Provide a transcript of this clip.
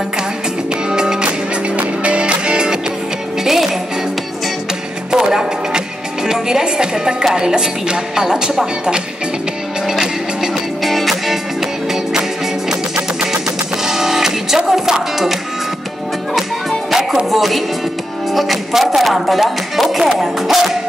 Mancanti. Bene, ora non vi resta che attaccare la spina alla ciabatta. Il gioco è fatto. Ecco a voi il portalampada Okea.